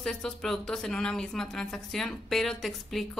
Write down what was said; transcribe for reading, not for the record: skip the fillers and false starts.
Estos productos en una misma transacción, pero te explico.